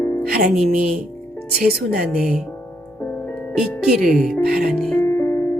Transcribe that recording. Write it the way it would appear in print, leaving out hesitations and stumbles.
하나님이 제 손 안에 있기를 바라는.